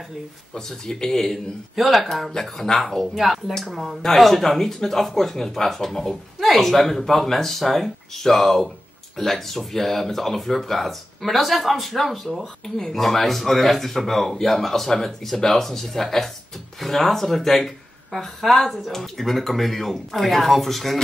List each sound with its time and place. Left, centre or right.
0.6 s speech: centre
1.8 s speech: centre
2.4 s speech: centre
3.2 s speech: centre
4.2 s speech: centre